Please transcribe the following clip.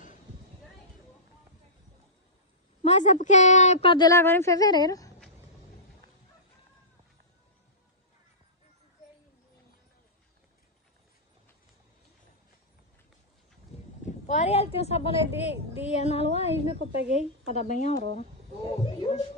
Mas é porque é a época dele agora em fevereiro. O Ariel tem um sabonete de Ana Lua aí, que eu peguei pra dar bem a Aurora.